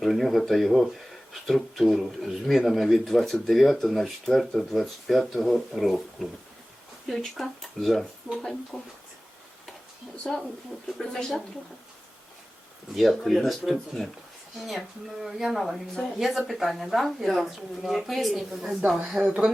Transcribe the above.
Про нього та його структуру змінами від 29.04.25 року. Ключка. За. Буханько. За, за, трохи. Дякую. Наступне. Ні, ну, Яна Лагівна, є запитання, да? Я так зрозуміла. Поясніть, будь ласка. Да, про.